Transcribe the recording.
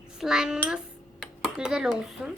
Slime'ınız güzel olsun.